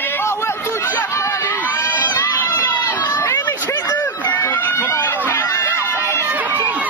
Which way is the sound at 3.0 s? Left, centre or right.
Left.